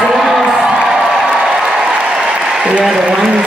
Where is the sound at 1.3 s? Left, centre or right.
Centre.